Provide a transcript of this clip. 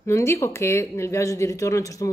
Non dico che nel viaggio di ritorno a un certo